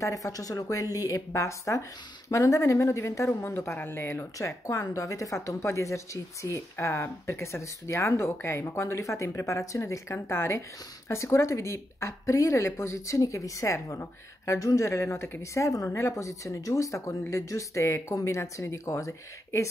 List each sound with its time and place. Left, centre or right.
0.0 s speech: left
15.4 s speech: left